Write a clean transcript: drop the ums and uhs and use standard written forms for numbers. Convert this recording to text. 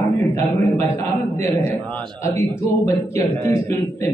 में डर रहे, बशारत दे रहे। अभी 2:38 पे।